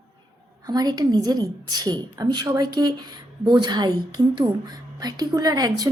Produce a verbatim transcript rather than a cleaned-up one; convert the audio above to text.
আমার এটা নিজের ইচ্ছে। আমি সবাইকে বোঝাই, কিন্তু পার্টিকুলার একজন।